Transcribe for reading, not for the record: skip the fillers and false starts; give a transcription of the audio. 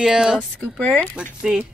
Little scooper. Let's see.